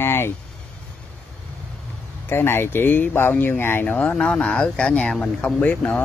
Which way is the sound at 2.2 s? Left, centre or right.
Left.